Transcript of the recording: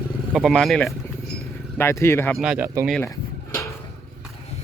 ก็ประมาณนี้แหละ ได้ที่แล้วครับ น่าจะตรงนี้แหละ